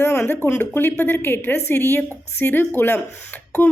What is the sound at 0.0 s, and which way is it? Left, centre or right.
A woman's voice, left.